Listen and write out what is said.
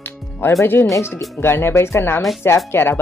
और भाई जो नेक्स्ट गन है भाई इसका नाम है सैफ कैरा।